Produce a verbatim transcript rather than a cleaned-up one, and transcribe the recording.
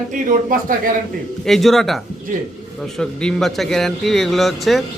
Road master guarantee. এই জোড়াটা? জি। দর্শক, ডিম বাচ্চা গ্যারান্টি। এগুলো হচ্ছে।